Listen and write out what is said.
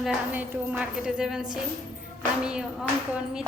আমরা এখন একটু মার্কেটে যাবেনছি, আমি অঙ্কন।